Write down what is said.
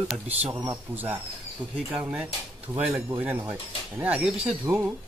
বিশ্বকৰ্মা পূজা, তো সেইকাৰণে ধুবাই লাগিব, হয় নে নহয়? এনে আগে পিছে ধুওঁ।